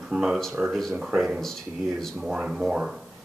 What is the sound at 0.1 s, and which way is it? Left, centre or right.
A man's voice, centre.